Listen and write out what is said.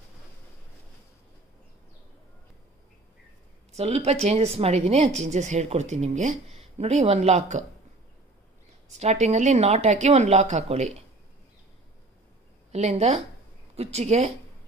ಸ್ವಲ್ಪ ಚೇಂಜಸ್ ಮಾಡಿದ್ದೀನಿ, ಆ ಚೇಂಜಸ್ ಹೇಳ್ಕೊಡ್ತೀನಿ ನಿಮಗೆ. ನೋಡಿ, ಒಂದು ಲಾಕ್ ಸ್ಟಾರ್ಟಿಂಗಲ್ಲಿ ನಾಟ್ ಹಾಕಿ ಒಂದು ಲಾಕ್ ಹಾಕ್ಕೊಳ್ಳಿ. ಅಲ್ಲಿಂದ ಕುಚ್ಚಿಗೆ.